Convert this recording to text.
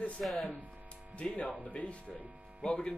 This D note on the B string, what we're going